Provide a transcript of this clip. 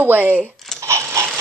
Away.